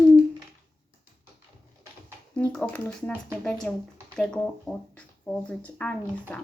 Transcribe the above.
Nikt oprócz nas nie będzie mógł tego otworzyć ani sam.